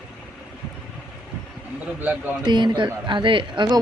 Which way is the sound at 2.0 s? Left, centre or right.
Right.